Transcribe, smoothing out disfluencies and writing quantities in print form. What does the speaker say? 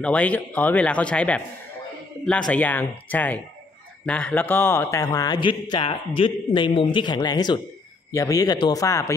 เอาไว้เวลาเขาใช้แบบ ลากสายยางใช่ นะแล้วก็แต่หายึดจะยึดในมุมที่แข็งแรงที่สุด อย่าไปยึดกับตัวฝ้าไป